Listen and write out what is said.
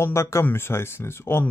10 dakika mı müsaitsiniz? 10